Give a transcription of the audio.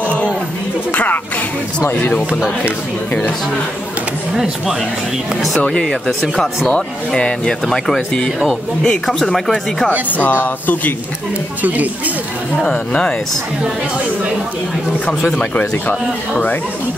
It's not easy to open the case. Here it is. That is what I usually do. So here you have the SIM card slot and you have the micro SD. Oh, hey, it comes with the micro SD card. Yes, 2 gig. 2 gigs. Yeah, nice. It comes with the micro SD card, alright.